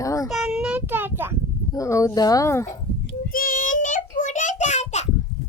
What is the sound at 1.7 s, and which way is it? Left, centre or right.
Speech, left.